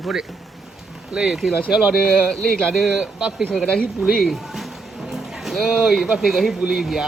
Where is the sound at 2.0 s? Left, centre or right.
Centre.